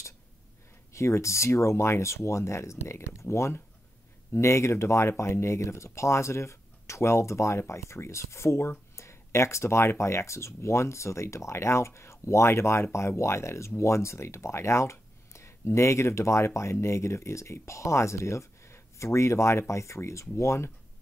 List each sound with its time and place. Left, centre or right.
0.9 s speech: left